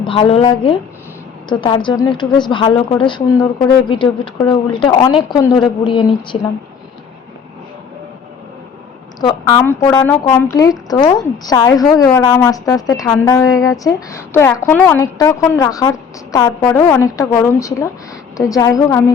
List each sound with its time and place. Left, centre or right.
0.0 s a woman's voice: left
9.6 s speech: centre